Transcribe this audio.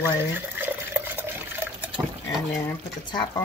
Way. And then put the top on.